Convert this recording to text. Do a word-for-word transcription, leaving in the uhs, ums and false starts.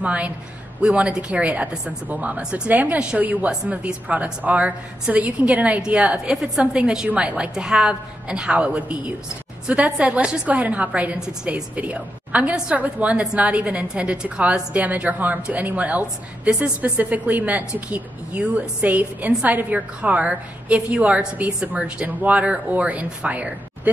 Mind, we wanted to carry it at the Sensible Mama. So today I'm gonna show you what some of these products are so that you can get an idea of if it's something that you might like to have and how it would be used. So with that said, let's just go ahead and hop right into today's video. I'm gonna start with one that's not even intended to cause damage or harm to anyone else. This is specifically meant to keep you safe inside of your car if you are to be submerged in water or in fire. This